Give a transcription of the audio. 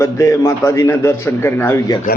બધે માતાજીના દર્શન કરીને આવી ગયા.